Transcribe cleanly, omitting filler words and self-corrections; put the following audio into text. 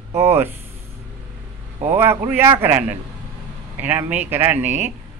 ඕස්. ඕ අකුරු යා කරන්නලු. එහෙනම් මේ කරන්නේ.